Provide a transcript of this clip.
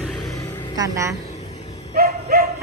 Còn